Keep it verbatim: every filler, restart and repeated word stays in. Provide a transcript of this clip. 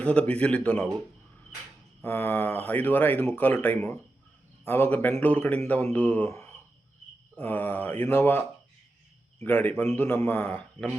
ಕೆಲಸದ ಬ್ಯುಸಿಯಲ್ಲಿದ್ದೋ ನಾವು. ಐದೂವರೆ ಐದು ಮುಕ್ಕಾಲು ಟೈಮು. ಆವಾಗ ಬೆಂಗಳೂರು ಕಡೆಯಿಂದ ಒಂದು ಇನೋವಾ ಗಾಡಿ ಬಂದು ನಮ್ಮ ನಮ್ಮ.